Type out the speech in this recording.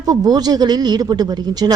பூஜைகளில் ஈடுபட்டு வருகின்றனர்.